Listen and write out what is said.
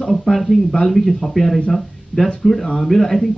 Of parking Valmiki थपिया रहेछ। That's good. मेरो I think.